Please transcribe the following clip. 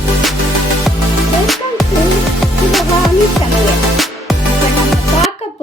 Welcome to Sivakami சமையல். இப்போ நம்ம பார்க்க